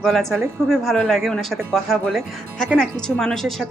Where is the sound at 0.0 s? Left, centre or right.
Centre.